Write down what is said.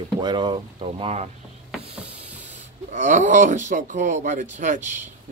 Puedo tomar. Oh, it's so cold by the touch.